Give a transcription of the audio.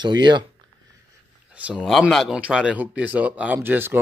So yeah. So I'm not going to try to hook this up. I'm just going